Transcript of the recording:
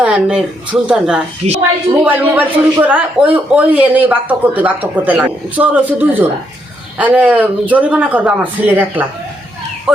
সুলতানরা mobile চুরি করা ওই ওই এনে বাত্ত করতে লাগে। চোর হয়েছে দুইজন, এনে জরিমানা করবে আমার ছেলের 1 লাখ।